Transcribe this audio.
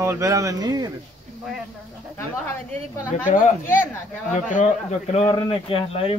Volver a venir. Bueno, vamos a venir y con las manos llenas. Yo creo, René, que es.